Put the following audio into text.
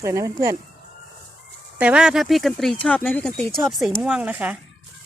เลยนะเพื่อนๆ แต่ว่าถ้าพี่กันตรีชอบนะพี่กันตรีชอบสีม่วงนะคะ